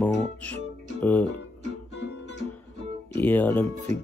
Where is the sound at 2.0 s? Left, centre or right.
Left.